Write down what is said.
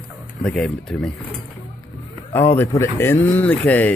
They gave it to me. Oh, they put it in the case.